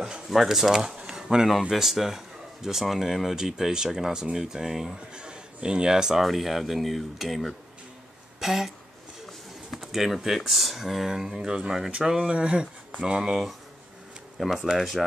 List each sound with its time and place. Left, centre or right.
0.3 s speech: centre
5.1 s speech: right
6.2 s speech: centre
9.8 s speech: centre
12.3 s speech: right
14.4 s speech: centre